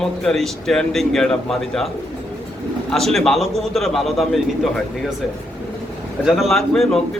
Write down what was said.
চমৎকার standing get up মাদিটা। আসলে ভালো কবুতরে ভালো দামে নিতে হয়, ঠিক আছে? যাদের লাগবে নক।